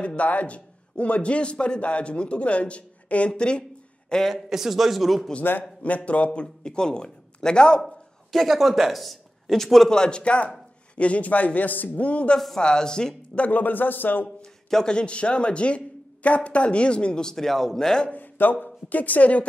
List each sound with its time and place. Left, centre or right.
0.0 s a man's voice: left; by 4.3 s centre
4.5 s speech: centre
5.6 s a man's voice: left
6.4 s speech: centre
7.8 s a sound: centre
8.5 s speech: centre
9.8 s a man's voice: centre; by 12.0 s left
12.0 s a man's voice: left
12.5 s speech: centre
13.5 s a man's voice: left
14.9 s speech: left
18.1 s speech: left